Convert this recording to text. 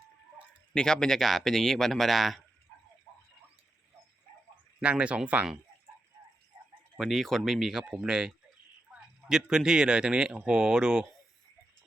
นี่ครับบรรยากาศเป็นอย่างนี้วันธรรมดา นั่งในสองฝั่ง วันนี้คนไม่มีครับผมเลย ยึดพื้นที่เลยตรงนี้ โอ้โหดู